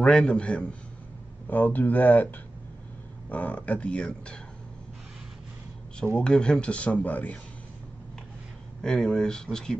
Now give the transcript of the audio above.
Random him. I'll do that at the end. So we'll give him to somebody. Anyways, let's keep